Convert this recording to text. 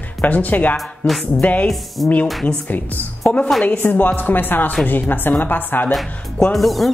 Pra gente chegar nos 10 mil inscritos. Como eu falei, esses boatos começaram a surgir na semana passada, quando um